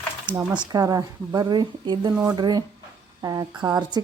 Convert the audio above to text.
ನಮಸ್ಕಾರ, ಬರ್ರಿ. ಇದು ನೋಡ್ರಿ, ಖಾರ್ಚಿ.